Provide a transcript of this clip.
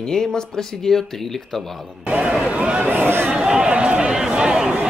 Minėjimas prasidėjo 13 valandą.